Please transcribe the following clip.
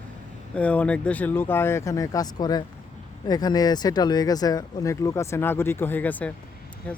অনেক দেশের লোক আয় এখানে কাজ করে, এখানে সেটেল হয়ে গেছে, অনেক লোক আছে নাগরিক হয়ে গেছে।